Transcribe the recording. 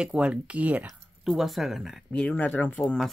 Cualquiera, tú vas a ganar. Viene una transformación.